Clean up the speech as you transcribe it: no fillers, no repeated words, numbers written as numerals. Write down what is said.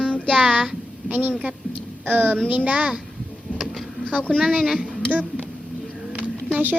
จะไอ้นี่ครับ ลินดา ขอบคุณมากเลยนะอึ๊บ นายช่วย